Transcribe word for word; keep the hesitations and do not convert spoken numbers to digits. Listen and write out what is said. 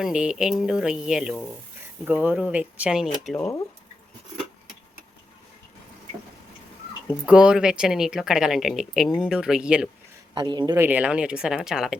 అండి ఎండు రొయ్యలు గోరువెచ్చని నీటిలో గోరువెచ్చని నీటిలో కడగాలంటండి ఎండు రొయ్యలు. అవి ఎండు రొయ్యలు ఎలా ఉన్నాయో చూసారా? చాలా పెద్ద.